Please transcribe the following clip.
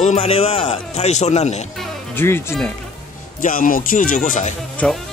生まれは大正何年？ 11年。じゃあもう95歳。そう。